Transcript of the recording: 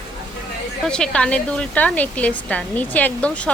হচ্ছে কানের দুলটা, নেকলেসটা নিচে একদম।